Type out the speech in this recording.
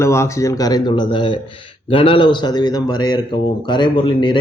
Oxygen கரைந்துள்ளது. கன அளவு சதவீதம் வரையறுக்கவும். கரைபொருளின் நிறை.